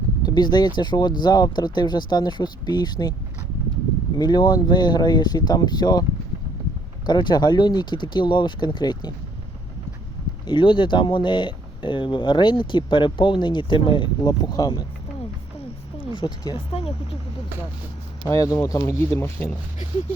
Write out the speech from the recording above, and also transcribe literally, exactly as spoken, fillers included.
Тобі здається, що от завтра ти вже станеш успішний, мільйон виграєш і там все. Коротше, галюніки такі ловиш конкретні. І люди там, вони, е, ринки переповнені тими лопухами. Стань, стань, стань. Що таке? Стань, я хочу буду взяти. А я думав, там їде машина.